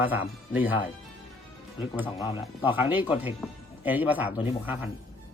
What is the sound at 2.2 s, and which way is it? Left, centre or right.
Speech, left.